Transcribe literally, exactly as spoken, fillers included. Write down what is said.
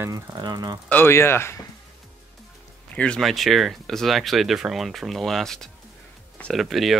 I don't know. Oh yeah. Here's my chair. This is actually a different one from the last setup video.